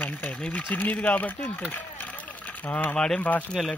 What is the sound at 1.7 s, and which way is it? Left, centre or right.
Run, left.